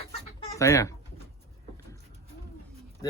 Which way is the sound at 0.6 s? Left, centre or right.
Centre.